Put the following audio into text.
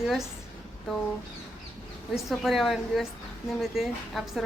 દિવસ. તો વિશ્વ પર્યાવરણ દિવસ નિમિત્તે આપ સર્વ.